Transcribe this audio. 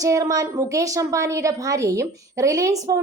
Chairman Mukesh അംബാനിയുടെ ഭാര്യയും Reliance.